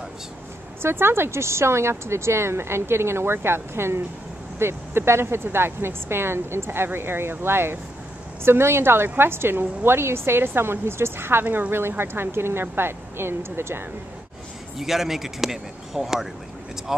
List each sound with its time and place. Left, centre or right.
0.8 s speech: right
11.4 s speech: right
11.9 s speech: right
14.8 s speech: centre